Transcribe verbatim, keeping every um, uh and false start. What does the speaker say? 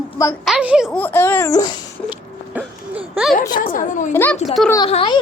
Bak her şey o. Ver ben senden oynayayım Ben iki dakika. Torunu hayır.